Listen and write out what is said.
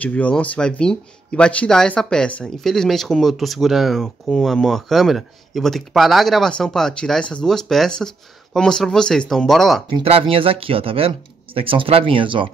De violão, você vai vir e vai tirar essa peça. Infelizmente, como eu tô segurando com a mão a câmera, eu vou ter que parar a gravação para tirar essas duas peças para mostrar pra vocês. Então, bora lá. Tem travinhas aqui, ó, tá vendo? Essas daqui são as travinhas, ó.